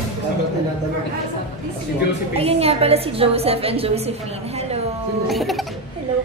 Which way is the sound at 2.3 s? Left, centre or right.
Centre.